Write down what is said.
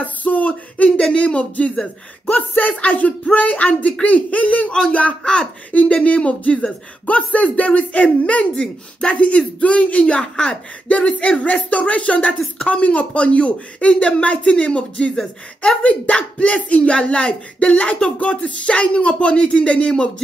Soul in the name of Jesus. God says I should pray and decree healing on your heart in the name of Jesus. God says there is a mending that He is doing in your heart. There is a restoration that is coming upon you in the mighty name of Jesus. Every dark place in your life, the light of God is shining upon it in the name of Jesus.